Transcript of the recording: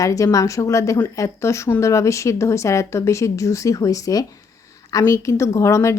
আর যে মাংসগুলো দেখুন এত সুন্দরভাবে সিদ্ধ হয়েছে আর এত বেশি জুসি হয়েছে। আমি কিন্তু গরমের